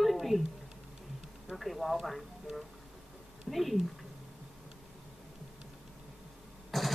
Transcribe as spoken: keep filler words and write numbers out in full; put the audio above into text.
Me. Okay, wall bang, you know. Me.